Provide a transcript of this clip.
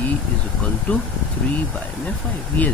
Is equal to 3 by में 5। ये।